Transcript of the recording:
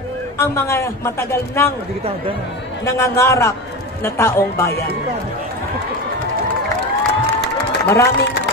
Ang mga matagal nang nangangarap na taong bayan. Maraming